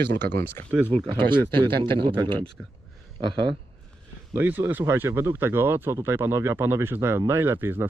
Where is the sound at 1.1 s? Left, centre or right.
Right.